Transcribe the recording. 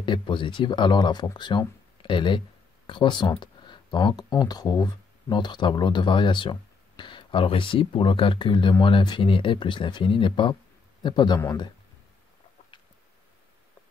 Est positive, alors la fonction, elle est croissante. Donc, on trouve notre tableau de variation. Alors ici, pour le calcul de moins l'infini et plus l'infini n'est pas demandé.